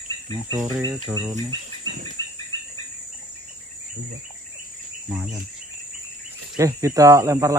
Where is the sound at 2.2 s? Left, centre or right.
Centre.